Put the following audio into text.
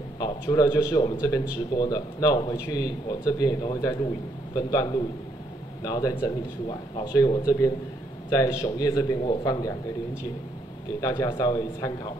好，除了就是我们这边直播的，那我回去我这边也都会再录影，分段录影，然后再整理出来。好，所以我这边在首页这边我有放两个连结，给大家稍微参考。